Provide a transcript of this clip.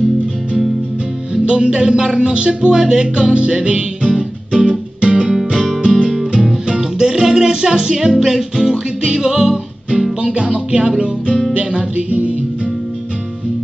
Donde el mar no se puede concebir, donde regresa siempre el fugitivo, pongamos que hablo de Madrid.